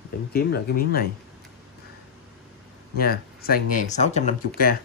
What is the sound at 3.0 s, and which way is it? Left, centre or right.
Speech, left.